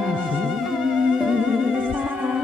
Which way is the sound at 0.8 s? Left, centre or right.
Centre.